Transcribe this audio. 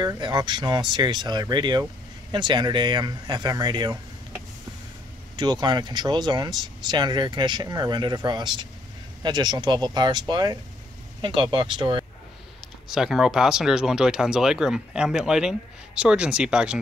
Optional Sirius satellite radio and standard AM FM radio. Dual climate control zones, standard air conditioning, rear window defrost, additional 12-volt power supply, and glove box storage. Second row passengers will enjoy tons of legroom, ambient lighting, storage and seat backs.